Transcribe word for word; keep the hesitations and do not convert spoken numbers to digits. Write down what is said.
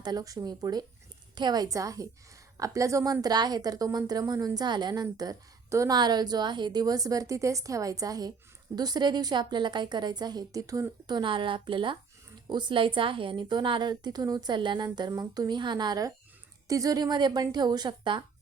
लक्ष्मी पुढे ठेवायचा आहे. आपला जो मंत्र आहे तर तो मंत्र म्हणून झाल्यानंतर तो नारळ जो आहे दिवसभर तिथेच ठेवायचा आहे. दुसऱ्या दिवशी आपल्याला काय करायचं आहे, तिथून तो नारळ आपल्याला उचलायचा आहे आणि तो नारळ तिथून उचलल्यानंतर मग तुम्ही हा नारळ तिजोरीमध्ये पण ठेवू शकता.